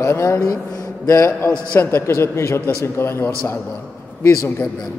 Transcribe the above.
Emelni, de a szentek között mi is ott leszünk a mennyországban. Bízzunk ebben.